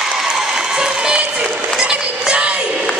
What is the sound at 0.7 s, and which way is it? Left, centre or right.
Music, centre.